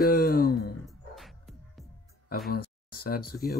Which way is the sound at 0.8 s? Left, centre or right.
Centre.